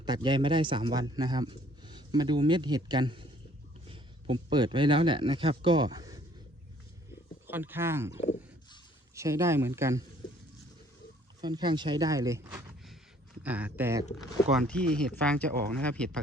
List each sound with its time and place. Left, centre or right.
0.0 s a man's voice: centre
7.4 s speech: centre
8.2 s a sound: left
9.1 s speech: centre
11.3 s speech: centre
14.5 s speech: centre